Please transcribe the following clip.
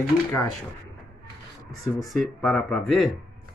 De encaixe, ó. Se você parar para ver,